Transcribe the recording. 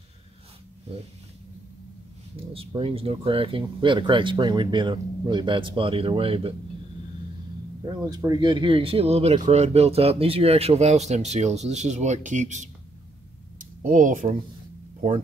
But no springs, no cracking. If we had a cracked spring, we'd be in a really bad spot either way, but it looks pretty good here. You can see a little bit of crud built up. These are your actual valve stem seals. So this is what keeps oil from pouring.